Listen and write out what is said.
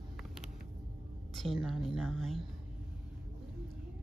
$10.99.